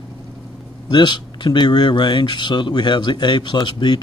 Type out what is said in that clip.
This can be rearranged so that we have the a plus b